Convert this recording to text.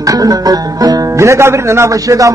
Jinɛ kafiri nana fɔ Seka.